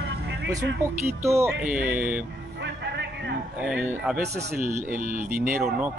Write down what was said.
Pues un poquito, a veces el dinero, ¿no?